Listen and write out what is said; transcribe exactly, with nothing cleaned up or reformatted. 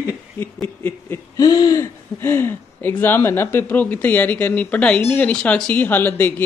Exam है ना, पेपरों की तैयारी करनी, पढ़ाई नहीं करनी। साक्षी की हालत देखिए।